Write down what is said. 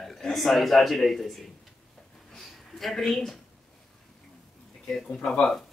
É a saída à direita, esse aí. É brinde. É que comprava.